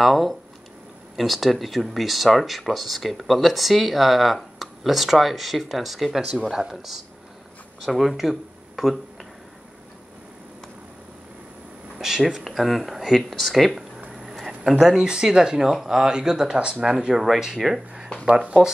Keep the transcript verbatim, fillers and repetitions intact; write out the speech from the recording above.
Now instead it would be search plus escape. But let's see, uh, let's try shift and escape and see what happens. So I'm going to put shift and hit escape, and then you see that you know uh, you got the task manager right here, but also